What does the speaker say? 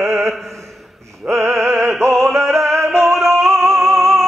Je donnerai mon.